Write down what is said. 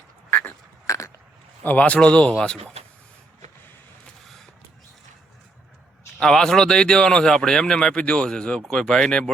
આ વાસળો જો, વાસળો, આ વાસળો દઈ દેવાનો છે આપણે, એમને આપી દેવો છે. જો કોઈ ભાઈને.